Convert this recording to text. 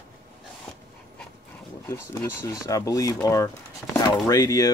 This is, I believe, our radio.